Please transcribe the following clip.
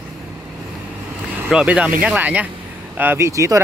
Rồi bây giờ mình nhắc lại nhé. Vị trí tôi.